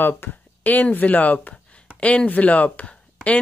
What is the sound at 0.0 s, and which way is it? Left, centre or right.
Speech, left.